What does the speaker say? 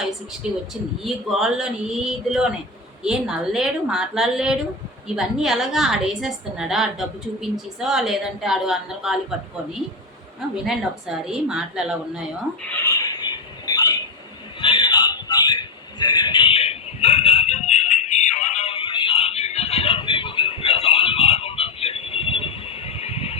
560 వచ్చింది. ఈ గోల్లోని ఈ ఇదిలోనే ఏ నల్లేడు, మాట్లాడలేడు. ఇవన్నీ ఎలాగా ఆడేసేస్తున్నాడా? డబ్బు చూపించేసో లేదంటే ఆడు అందరి కాళ్ళు పట్టుకొని. వినండి ఒకసారి మాటలు ఎలా ఉన్నాయో.